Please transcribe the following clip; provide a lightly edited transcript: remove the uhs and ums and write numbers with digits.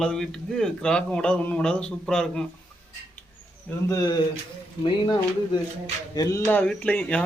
வீட்டுக்கு கிராக்கும் விடாது, ஒன்றும் விடாது, சூப்பராக இருக்கும். இது வந்து மெயினாக வந்து இது எல்லா வீட்லேயும்.